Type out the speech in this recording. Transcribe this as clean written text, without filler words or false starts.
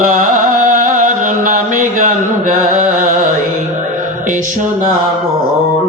আল্লাহর নামে গান গাই, এসো না মন।